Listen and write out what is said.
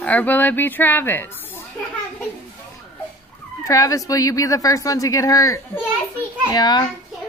Or will it be Travis? Travis, will you be the first one to get hurt? Yes, because Yeah.